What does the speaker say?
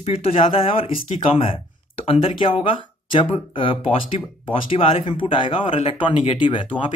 Speed तो ज़्यादा है और इसकी कम है, तो अंदर क्या होगा, जब positive RF input आएगा और इलेक्ट्रॉन निगेटिव है तो वहाँ पे।